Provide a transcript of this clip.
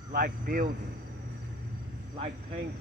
Like building, like painting.